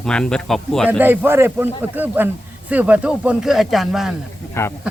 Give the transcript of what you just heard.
มันเบิดครอบครัว ก็ได้พอได้ปนคืออันซื้อปลาทูปนคืออาจารย์ว่านล่ะ ครับ